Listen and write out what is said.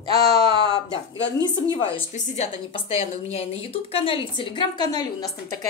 Да, не сомневаюсь, что сидят они постоянно у меня и на YouTube-канале, и в Telegram-канале. У нас там такая